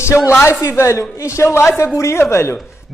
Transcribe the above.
Encheu o life, velho. Encheu o life a guria, velho.